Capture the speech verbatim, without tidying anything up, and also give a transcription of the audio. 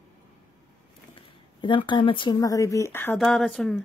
إذا قامت في المغرب حضارة.